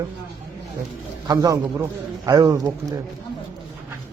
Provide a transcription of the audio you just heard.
네, 감사헌금으로. 아유, 뭐, 근데.